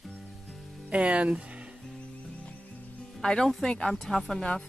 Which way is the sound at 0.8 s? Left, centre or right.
Right.